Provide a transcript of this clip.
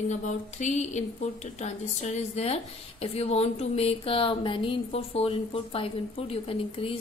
About 3 input transistor is there. If you want to make a many input, 4 input, 5 input, you can increase.